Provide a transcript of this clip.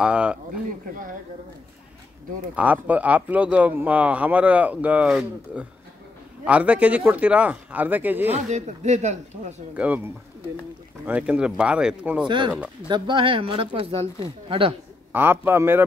आप लोग हमारा ಅರ್ಧ ಕೆಜಿ ಕೊಡ್ತೀರಾ? ಅರ್ಧ ಕೆಜಿ? दे डाल थोड़ा सा। ಯಾಕೆಂದ್ರೆ ಭಾರ ಎತ್ಕೊಂಡು ಹೋಗಕ್ಕಾಗಲ್ಲ. डब्बा है हमारे पास, डालते हैं। हटा। आप मेरा।